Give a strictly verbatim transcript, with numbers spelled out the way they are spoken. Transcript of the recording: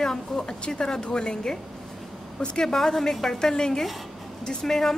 आम को अच्छी तरह धो लेंगे। उसके बाद हम एक बर्तन लेंगे जिसमें हम।